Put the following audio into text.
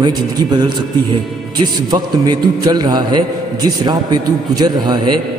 तुम्हारी ज़िंदगी बदल सकती है। जिस वक्त में तू चल रहा है, जिस राह पे तू गुजर रहा है।